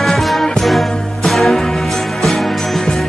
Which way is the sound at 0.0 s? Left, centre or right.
Centre.